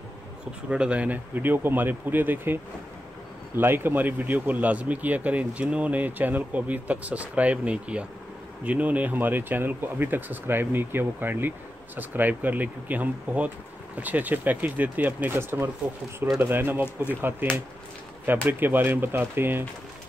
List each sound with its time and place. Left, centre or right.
0.7 s speech: centre
16.8 s speech: left
17.2 s speech: right